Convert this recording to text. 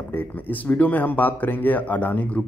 Update में। इस video में हम बात करेंगे अडानी ग्रुप।